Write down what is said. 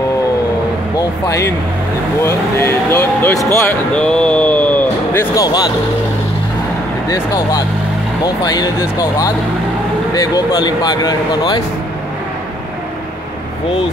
O Bonfaíno do Descalvado. Descalvado. Bonfaíno Descalvado. Pegou para limpar a granja para nós. Vou